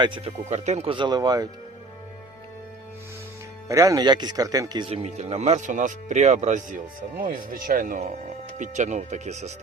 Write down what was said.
Таку картинку заливають. Реально якість картинки изумительна. Мерс у нас преобразився. Ну і, звичайно, підтягнув такі системи.